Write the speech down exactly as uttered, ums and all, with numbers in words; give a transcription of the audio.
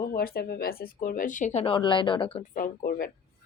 হোয়াটসঅ্যাপে মেসেজ করবেন, সেখানে online order confirm করবেন।